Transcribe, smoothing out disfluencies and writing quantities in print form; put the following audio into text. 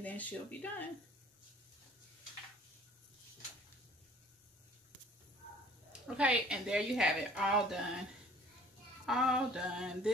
Then she'll be done. Okay, and there you have it, all done. All done.